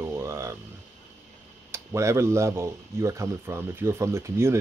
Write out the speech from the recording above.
Whatever level you are coming from, if you're from the community.